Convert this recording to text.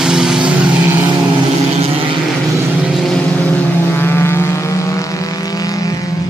(no speech)